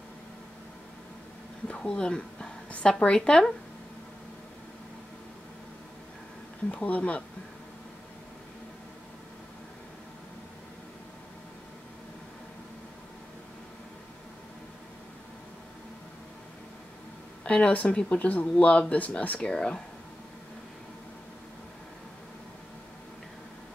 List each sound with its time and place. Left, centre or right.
1.7 s speech: centre
6.7 s speech: left
17.5 s speech: left